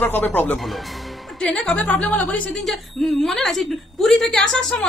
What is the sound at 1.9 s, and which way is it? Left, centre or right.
Speech, left.